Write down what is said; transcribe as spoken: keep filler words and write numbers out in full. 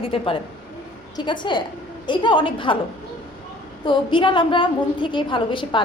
দিতে পারেন, ঠিক আছে? এটা অনেক ভালো। তো বিড়াল আমরা মন থেকে ভালোবেসে পালি।